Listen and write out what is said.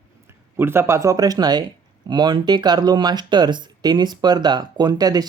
पुढचा पाचवा प्रश्न आहे, Monte Carlo masters tennis स्पर्धा कोणत्या देशात?